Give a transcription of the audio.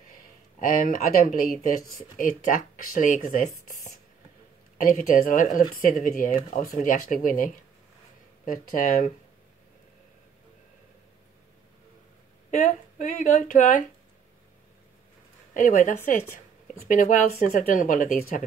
I don't believe that it actually exists. And if it does, I'd love to see the video of somebody actually winning. But, yeah, we gotta try. Anyway, that's it. It's been a while since I've done one of these type of